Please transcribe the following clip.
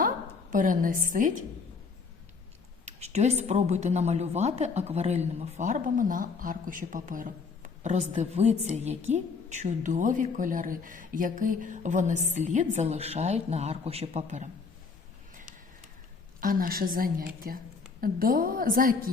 Перенесіть щось, спробуйте намалювати акварельними фарбами на аркуші паперу. Роздивіться, які чудові кольори, який вони слід залишають на аркуші паперу. А наше заняття до закінчення.